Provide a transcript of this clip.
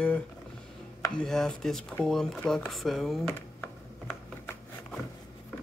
You have this pull and plug phone.